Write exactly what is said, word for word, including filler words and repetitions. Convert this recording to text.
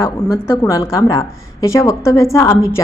उन्मत्त कुणाल कामरा याच्या वक्तव्याचा आम्ही.